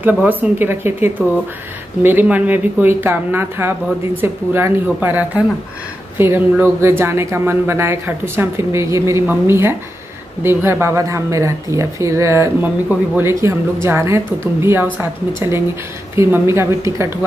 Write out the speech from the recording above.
मतलब बहुत सुन के रखे थे, तो मेरे मन में भी कोई कामना था, बहुत दिन से पूरा नहीं हो पा रहा था ना। फिर हम लोग जाने का मन बनाए खाटू श्याम। फिर ये मेरी मम्मी है, देवघर बाबा धाम में रहती है। फिर मम्मी को भी बोले कि हम लोग जा रहे हैं तो तुम भी आओ, साथ में चलेंगे। फिर मम्मी का भी टिकट हुआ।